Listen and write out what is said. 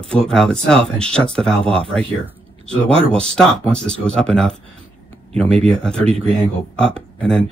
Float valve itself and shuts the valve off right here. So the water will stop once this goes up enough, you know, maybe a 30-degree angle up, and then